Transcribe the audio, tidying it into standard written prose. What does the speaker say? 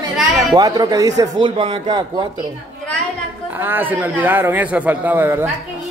Cuatro que dice full van acá, cuatro. Ah, se me olvidaron, eso faltaba, de verdad.